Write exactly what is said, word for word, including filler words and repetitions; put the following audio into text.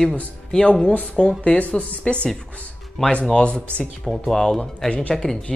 Em alguns contextos específicos. Mas nós do Psique ponto aula, a gente acredita